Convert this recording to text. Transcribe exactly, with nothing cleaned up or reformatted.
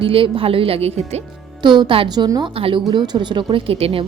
দিলে ভালোই লাগে খেতে। তো তার জন্য আলুগুলো ছোটো ছোটো করে কেটে নেব।